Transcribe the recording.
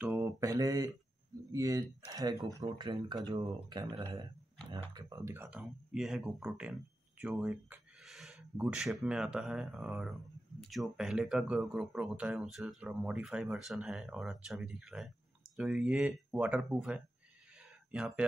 तो पहले ये है GoPro 10 का जो कैमरा है, मैं आपके पास दिखाता हूँ। ये है GoPro 10 जो एक गुड शेप में आता है और जो पहले का GoPro होता है उनसे थोड़ा मॉडिफाई वर्जन है और अच्छा भी दिख रहा है। तो ये वाटरप्रूफ है। यहाँ पे।